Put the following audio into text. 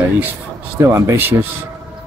He's still ambitious.